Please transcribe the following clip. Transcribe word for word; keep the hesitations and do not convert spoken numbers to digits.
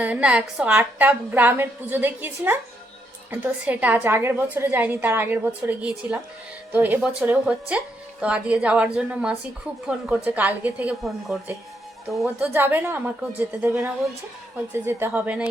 না একশো আটটা গ্রামের পুজো দেখিয়েছিলাম, তো সেটা আজ আগের বছরে যাইনি, তার আগের বছরে গিয়েছিলাম, তো এবছরেও হচ্ছে। তো আজকে যাওয়ার জন্য মাসি খুব ফোন করছে, কালকে থেকে ফোন করছে। তো ও তো যাবে না, আমাকেও যেতে দেবে না বলছে, বলছে যেতে হবে না।